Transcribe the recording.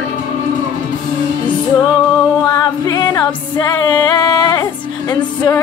So I've been obsessed and searching.